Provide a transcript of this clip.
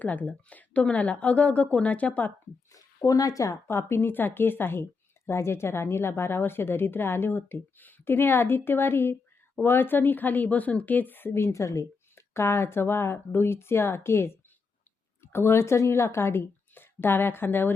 लागलं. तो म्हणाला, अगं अगं, कोणाच्या पापिनीचा केस आहे? राजाच्या राणीला 12 वर्षे दरिद्र आले होते. तिने आदित्यवारी वळचणीखाली बसून केस विंचरले. काळ चवाळ डोईचा केस वळचणीला काढी. डाव्या खांद्यावर.